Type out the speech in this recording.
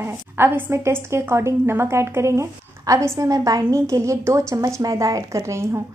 है। अब इसमें टेस्ट के अकॉर्डिंग नमक ऐड करेंगे। अब इसमें मैं बाइंडिंग के लिए 2 चम्मच मैदा ऐड कर रही हूँ।